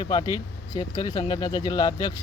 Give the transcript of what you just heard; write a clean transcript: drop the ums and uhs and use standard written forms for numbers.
पाटील, शेतकरी संघटनेचा जिल्हा अध्यक्ष.